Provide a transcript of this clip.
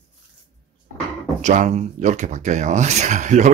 짠, 이렇게 바뀌어요. 자,